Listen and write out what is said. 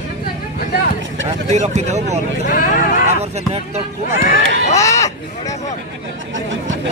ତୁଇ ରଖିଦେବୁ ବଲ୍। ଆମର ସେ ନେଟ୍ ତଳକୁ।